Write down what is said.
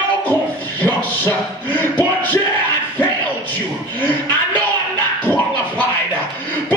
Konfyans. Bondye, I failed you. I know I'm not qualified.